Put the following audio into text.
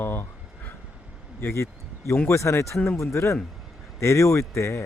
여기 용궐산을 찾는 분들은 내려올 때